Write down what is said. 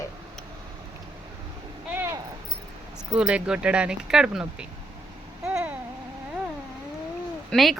School ఎగ్గొట్టడానికి కడుపు నొప్పి. నీకు.